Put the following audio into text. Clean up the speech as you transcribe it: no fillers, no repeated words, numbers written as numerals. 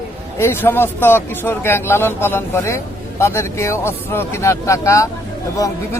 এই সমস্ত কিশোর গ্যাং লালন পালন করে, তাদেরকে অস্ত্র কেনার টাকা এবং বিভিন্ন।